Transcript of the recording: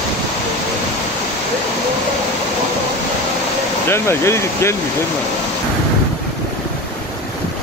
Gelme, geri git, gelme, gelme.